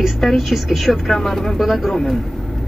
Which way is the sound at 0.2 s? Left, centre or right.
Centre.